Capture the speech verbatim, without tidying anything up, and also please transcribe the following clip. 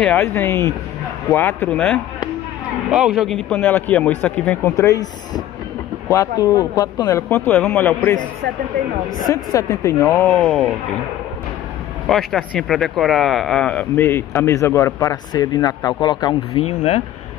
Reais vem quatro, né? Ó o joguinho de panela aqui, amor. Isso aqui vem com três, quatro, quatro panelas. Quanto é? Vamos olhar o preço? cento e setenta e nove. cento e setenta e nove. Ó as tacinhas para decorar a, me, a mesa agora para a ceia de Natal. Colocar um vinho, né?